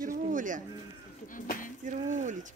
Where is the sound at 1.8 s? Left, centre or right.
Right.